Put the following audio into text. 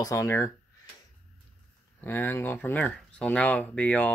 On there and going from there. So now it'll be all.